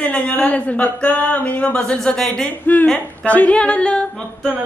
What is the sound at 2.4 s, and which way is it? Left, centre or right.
A woman's voice, centre.